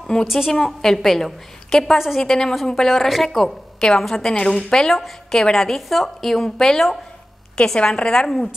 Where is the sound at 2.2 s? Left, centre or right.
Centre.